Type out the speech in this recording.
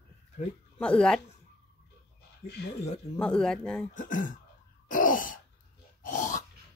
พริก มะเอือด พริกมะเอือด มะเอือดนะ